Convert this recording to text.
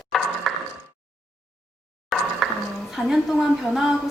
4년 동안 변화하고